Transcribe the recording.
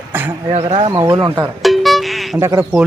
ఎదరా మా వాళ్ళు ఉంటారు. అంటే అక్కడ.